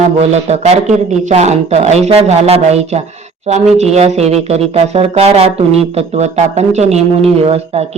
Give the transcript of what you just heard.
बोलत कारकिर्दीचा अंत ऐसा झाला बाईच्या. स्वामीचिया सेवेकरिता सरकारातुनी तत्वता पंच नेमुनी व्यवस्था.